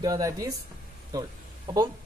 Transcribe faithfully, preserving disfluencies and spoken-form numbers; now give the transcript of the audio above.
That is twelve. അപ്പം.